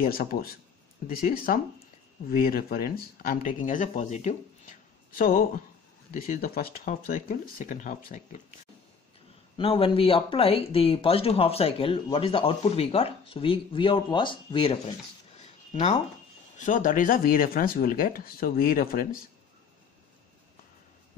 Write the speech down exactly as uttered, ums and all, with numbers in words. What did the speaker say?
Here suppose this is some V reference I am taking as a positive. So this is the first half cycle, second half cycle. Now when we apply the positive half cycle, what is the output we got? So V, V out was V reference. Now so that is a V reference we will get. So V reference.